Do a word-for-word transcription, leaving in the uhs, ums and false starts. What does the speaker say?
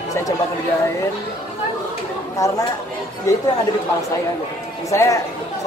Saya coba kerjain karena ya itu yang ada di kepala saya gitu. Misalnya.